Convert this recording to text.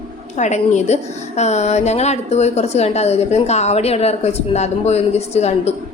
അടങ്ങിയത്. ഞങ്ങൾ അടുത്ത് പോയി കുറച്ച് കണ്ടു. അത് കഴിഞ്ഞപ്പോഴും കാവടി അവിടെ ഇറക്കി വെച്ചിട്ടുണ്ട്. അതും പോയി ഒന്ന് ജസ്റ്റ് കണ്ടു.